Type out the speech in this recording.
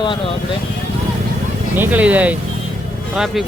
આપણે નીકળી જાય ટ્રાફિક.